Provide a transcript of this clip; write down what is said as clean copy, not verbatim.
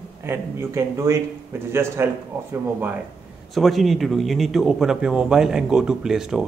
And you can do it with the just help of your mobile. So what you need to do, you need to open up your mobile and go to Play Store.